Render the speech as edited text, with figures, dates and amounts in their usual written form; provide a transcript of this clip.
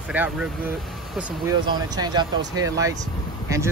It out real good, put some wheels on it, change out those headlights, and just